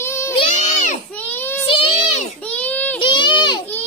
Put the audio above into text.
B C D E.